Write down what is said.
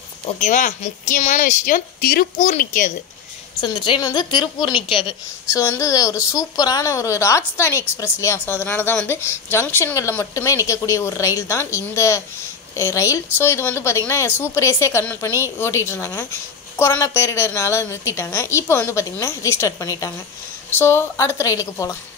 ஓகேவா? முக்கியமான விஷயம், திருப்பூர் நிற்காது. ஸோ இந்த ட்ரெயின் வந்து திருப்பூர் நிற்காது. ஸோ வந்து ஒரு சூப்பரான ஒரு ராஜ்தானி எக்ஸ்பிரஸ் இல்லையா? ஸோ அதனால தான் வந்து ஜங்ஷன்களில் மட்டுமே நிற்கக்கூடிய ஒரு ரயில் தான் இந்த ரயில். ஸோ இது வந்து பார்த்திங்கன்னா சூப்பர் ஏசியாக கன்வெர்ட் பண்ணி ஓட்டிகிட்டு இருந்தாங்க. கொரோனா பேரிடர்னால நிறுத்திட்டாங்க. இப்போ வந்து பார்த்திங்கன்னா ரீஸ்டார்ட் பண்ணிட்டாங்க. ஸோ அடுத்த ரயிலுக்கு போகலாம்.